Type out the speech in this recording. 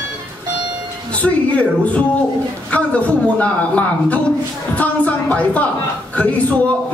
岁月如梭，看着父母那满头沧桑白发，可以说。